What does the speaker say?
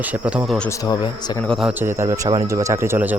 সে প্রথমত অসুস্থ হবে, সেকেন্ড কথা হচ্ছে যে তার ব্যবসা বাণিজ্য বা চাকরি চলে যাবে।